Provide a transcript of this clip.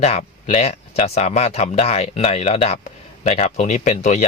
ดับและจะสามารถทำได้ในระดับนะครับ ตรงนี้เป็นตัวอย่าง